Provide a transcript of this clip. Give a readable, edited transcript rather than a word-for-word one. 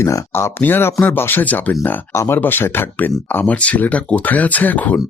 না, আপনি আর আপনার বাসায় যাবেন না, আমার বাসায় থাকবেন। আমার ছেলেটা কোথায় আছে এখন?